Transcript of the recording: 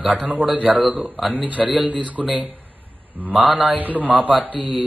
ఘటన కూడా జరగదు. అన్ని చర్యలు తీసుకునే మా నాయకులు, మా పార్టీ.